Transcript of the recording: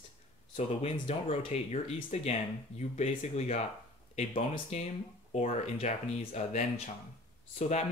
So the winds don't rotate, you're east again. You basically got a bonus game, or in Japanese, a renchan. So that